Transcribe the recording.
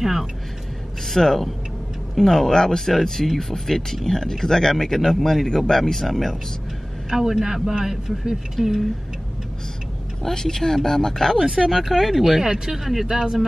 Count. So, no, I would sell it to you for $1,500 because I got to make enough money to go buy me something else. I would not buy it for 15. Why she trying to buy my car? I wouldn't sell my car anyway. Yeah, 200,000.